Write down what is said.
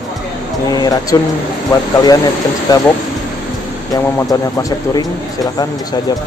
Ini racun buat kalian yang pencinta box yang mau motornya konsep touring, silahkan bisa aja.